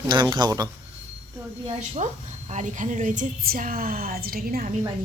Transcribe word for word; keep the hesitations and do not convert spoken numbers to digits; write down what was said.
না, আমি খাবো না। তো দিয়ে আসবো। আর এখানে রয়েছে চা, যেটা কিনা আমি বানিয়ে।